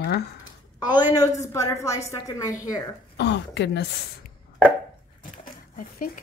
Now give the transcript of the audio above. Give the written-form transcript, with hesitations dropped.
All I know is this butterfly stuck in my hair. Oh, goodness. I think.